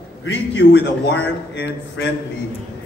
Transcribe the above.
Greet you with a warm and friendly.